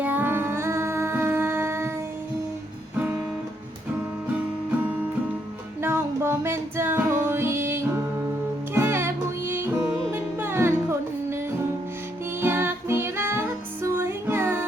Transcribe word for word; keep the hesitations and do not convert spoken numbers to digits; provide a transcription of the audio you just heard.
ยาย น้องบ่แม่นเจ้าหญิง แค่ผู้หญิงบ้านๆคนหนึ่ง ที่อยากมีรักสวยงา